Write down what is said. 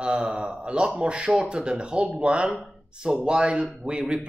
a lot more shorter than the old one. So while we